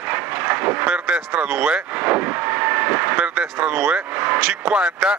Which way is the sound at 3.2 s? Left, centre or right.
Right.